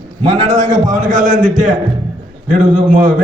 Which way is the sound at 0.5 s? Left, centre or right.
Right.